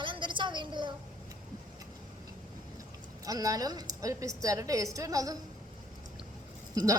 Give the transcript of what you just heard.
എന്തൊരു ചവയുണ്ടല്ലോ. എന്നാലും ഒരു പിസ്തയുടെ ടേസ്റ്റ് വരുന്നത്.